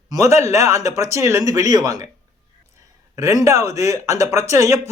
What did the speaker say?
முதல்ல அந்த பிரச்சனையிலேருந்து வெளியே வாங்க. ரெண்டாவது, அந்த பிரச்சனையை